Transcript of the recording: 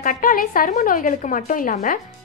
கற்றாழை சரும நோய்களுக்கு மட்டும் இல்லாம